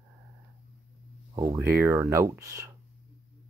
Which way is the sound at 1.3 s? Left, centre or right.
Centre.